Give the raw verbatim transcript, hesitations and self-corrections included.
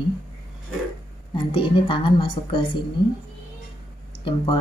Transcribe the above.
Nanti ini tangan masuk ke sini, jempol.